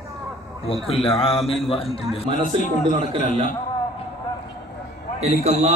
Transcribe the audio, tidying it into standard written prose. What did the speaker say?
വകുല്ല ആമിൻ വഅൻതും. മനസ്സിൽ കൊണ്ടു നടക്കലല്ല, എനിക്ക്.